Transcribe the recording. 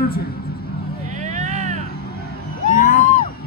Yeah! Yeah?